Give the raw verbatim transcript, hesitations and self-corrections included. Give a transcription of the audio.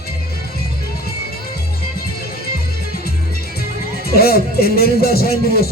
Evet, ellerinizi aşağı indiriyorsunuz.